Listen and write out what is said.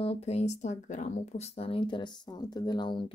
Pe Instagram o postare interesantă de la un